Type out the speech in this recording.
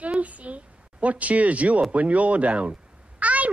Daisy. What cheers you up when you're down? I